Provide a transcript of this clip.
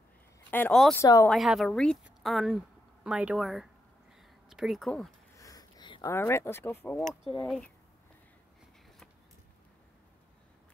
And also, I have a wreath on my door. It's pretty cool. Alright, let's go for a walk today.